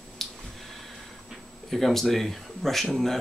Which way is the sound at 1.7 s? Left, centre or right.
Centre.